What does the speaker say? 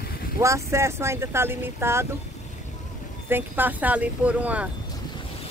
O acesso ainda está limitado. Tem que passar ali por uma.